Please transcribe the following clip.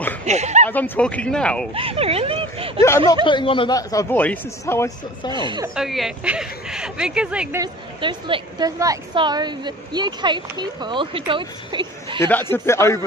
What, as I'm talking now? Really? Yeah, I'm not putting on a voice. This is how I sound. Okay. Because like there's like some UK people who don't speak. Yeah, that's a bit over.